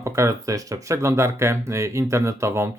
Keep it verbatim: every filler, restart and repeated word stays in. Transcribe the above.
Pokażę tutaj jeszcze przeglądarkę y, internetową.